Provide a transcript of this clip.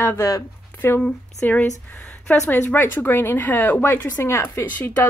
The film series. First one is Rachel Green in her waitressing outfit. She does.